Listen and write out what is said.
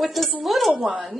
With this little one,